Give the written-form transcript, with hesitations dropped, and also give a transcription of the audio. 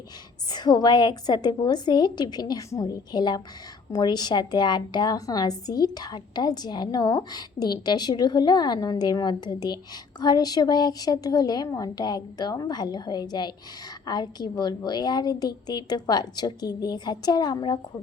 সবাই একসাথে বসে টিফিনে মুড়ি খেলাম। মুড়ির সাথে আড্ডা, হাসি ঠাট্টা, যেন দিনটা শুরু হলো আনন্দের মধ্য দিয়ে। ঘরের সবাই একসাথে হলে মনটা একদম ভালো হয়ে যায়। আর কি বলবো, আর দেখতেই তো পাচ্ছ কী দিয়ে খাচ্ছে। আর আমরা খুব।